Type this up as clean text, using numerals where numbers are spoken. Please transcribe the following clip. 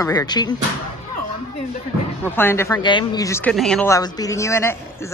Over here cheating? No, I'm playing a different game. We're playing a different game. You just couldn't handle I was beating you in it? Is